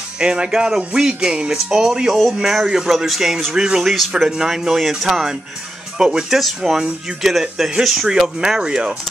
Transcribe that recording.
And I got a Wii game. It's all the old Mario Brothers games re-released for the 9 millionth time. But with this one, you get the history of Mario.